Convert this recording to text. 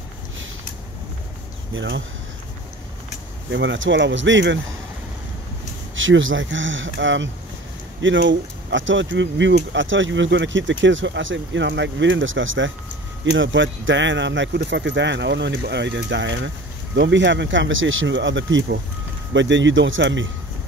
You know? Then when I told her I was leaving, she was like, you know, I thought you was going to keep the kids. I said, you know, I'm like, we didn't discuss that. You know, but Diana, I'm like, who the fuck is Diana? I don't know anybody named Diana. Don't be having conversation with other people, but then you don't tell me.